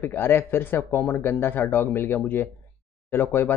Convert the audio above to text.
अरे फिर से कॉमन गंदा सा डॉग मिल गया मुझे, चलो कोई बात।